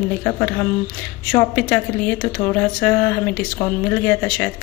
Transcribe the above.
मिलेगा, पर हम शॉप पे जाकर लिए तो थोड़ा सा हमें डिस्काउंट मिल गया था शायद।